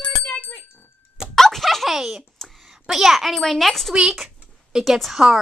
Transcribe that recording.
Okay! But yeah, anyway, next week, it gets hard.